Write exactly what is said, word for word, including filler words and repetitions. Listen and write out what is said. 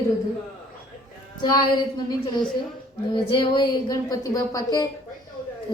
હતું. જો આવી રીતનું નીકળ્યું છે. હવે જે હોય એ ગણપતિ બાપા કે.